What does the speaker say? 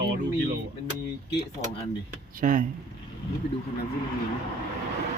ต่อดูกิโล มันมีเกะสองอันดิ ใช่ นี่ไปดูคนนั้นสิมันมีไหม